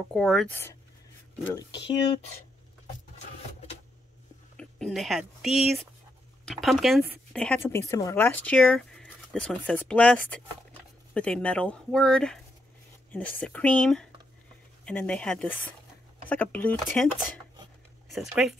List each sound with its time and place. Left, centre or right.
0.1 s speech: centre; by 2.3 s left
4.6 s speech: centre